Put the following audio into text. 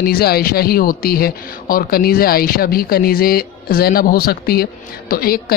कनीज़ आयशा ही होती है और कनीज़ आयशा भी कनीज़ ज़ैनब हो सकती है। तो एक।